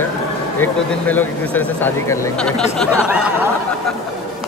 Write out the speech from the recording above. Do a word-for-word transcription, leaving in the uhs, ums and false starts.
एक दो दिन में लोग एक दूसरे से शादी कर लेंगे।